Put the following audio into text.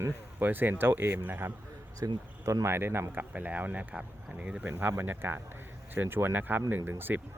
โปยเซียนเจ้าเอมนะครับ ซึ่งต้นไม้ได้นำกลับไปแล้วนะครับ อันนี้ก็จะเป็นภาพบรรยากาศเชิญชวนนะครับ1-10